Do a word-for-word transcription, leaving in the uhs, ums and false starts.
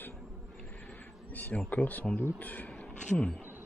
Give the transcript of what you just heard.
Ici encore sans doute. Hmm.